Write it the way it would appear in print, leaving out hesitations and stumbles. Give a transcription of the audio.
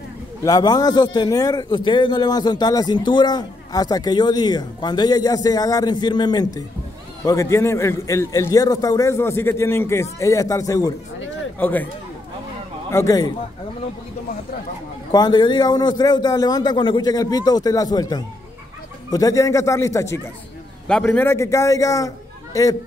La van a sostener, ustedes no le van a soltar la cintura hasta que yo diga, cuando ellas ya se agarren firmemente, porque tiene el hierro está grueso, así que tienen que ellas estar seguras. Ok. Ok. Hagámoslo un poquito más atrás. Cuando yo diga 1, 2, 3, ustedes la levantan, cuando escuchen el pito, ustedes la sueltan. Ustedes tienen que estar listas, chicas. La primera que caiga es